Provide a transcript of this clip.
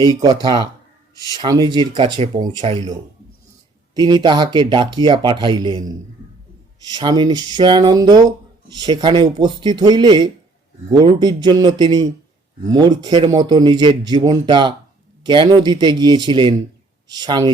এই কথা স্বামীজির কাছে পৌঁছাইল। তিনি তাহাকে ডাকিয়া পাঠাইলেন। স্বামী নিশ্চয়ানন্দ সেখানে উপস্থিত হইলে গরুটির জন্য তিনি মূর্খের মতো নিজের জীবনটা কেন দিতে গিয়েছিলেন স্বামী।